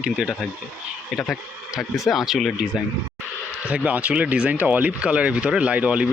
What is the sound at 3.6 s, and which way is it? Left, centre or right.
Speech, right.